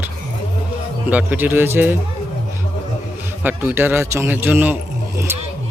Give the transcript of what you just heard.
Dot পেটি রয়েছে। আর Twitter আর চঙের জন্য।